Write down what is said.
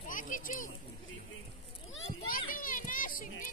Rakiću! Pogodilo je našeg.